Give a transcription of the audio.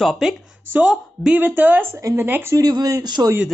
Topic. So be with us. In the next video we will show you this.